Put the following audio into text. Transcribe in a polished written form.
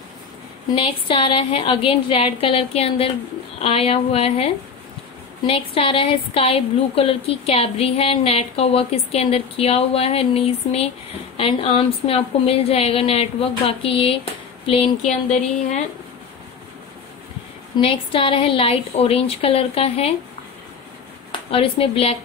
Next आ रहा है again red colour के अंदर आया हुआ है। नेक्स्ट आ रहा है sky blue colour की कैबरी है, नेट का वर्क इसके अंदर किया हुआ है, नीज में एंड आर्म्स में आपको मिल जाएगा नेट वर्क, बाकी ये प्लेन के अंदर ही है। नेक्स्ट आ रहा है light orange colour का है और इसमें ब्लैक।